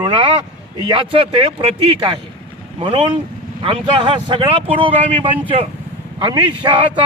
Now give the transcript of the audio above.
याचं ते प्रतीक आहे. म्हणून आमचा हा सगळा पुरोगामी मंच अमित शहाचा.